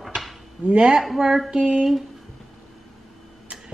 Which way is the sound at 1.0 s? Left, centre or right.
Centre.